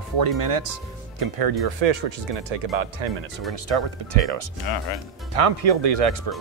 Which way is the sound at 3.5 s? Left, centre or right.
Right.